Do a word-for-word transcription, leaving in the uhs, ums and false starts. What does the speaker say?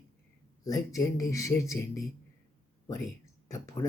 Like చేయండి, share చేయండి. మరి తప్పకుండా.